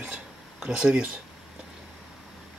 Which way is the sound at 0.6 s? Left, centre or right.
Centre.